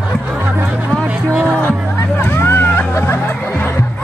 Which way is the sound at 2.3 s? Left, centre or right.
Left.